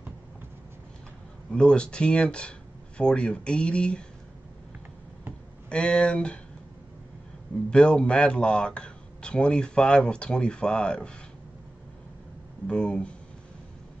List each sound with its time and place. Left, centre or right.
1.5 s speech: centre
5.7 s speech: centre
7.7 s speech: centre
12.6 s speech: centre